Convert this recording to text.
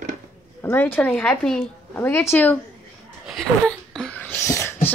I know you're trying to happy. I'm gonna get you.